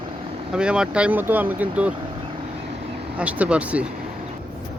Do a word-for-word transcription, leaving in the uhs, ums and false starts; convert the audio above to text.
আমি আমার টাইম মতো আমি কিন্তু আসতে পারছি।